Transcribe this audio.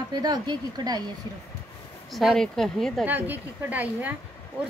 पे धागे की कढ़ाई है सिर्फ। सारे का है धागे की कढ़ाई है। और।